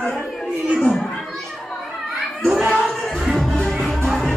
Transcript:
Ito.